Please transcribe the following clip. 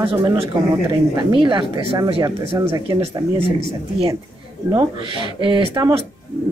Más o menos como 30.000 artesanos y artesanas a quienes también se les atiende, ¿no? Estamos